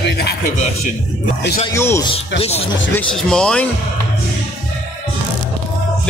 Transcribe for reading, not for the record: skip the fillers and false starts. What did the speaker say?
Doing the hacker version. Is that yours? This is mine.